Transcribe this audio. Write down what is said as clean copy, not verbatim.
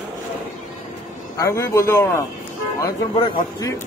আমি কিছু বলতে পারবো না, অনেকক্ষণ পরে খাচ্ছি।